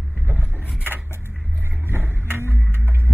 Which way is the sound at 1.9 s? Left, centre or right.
Right.